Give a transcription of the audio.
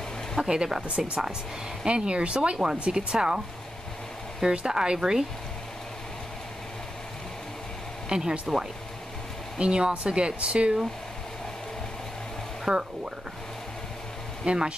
Okay, they're about the same size. And here's the white ones. You could tell. Here's the ivory. And here's the white. And you also get two per order. And my